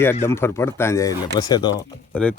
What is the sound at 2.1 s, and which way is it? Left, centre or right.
Speech, centre.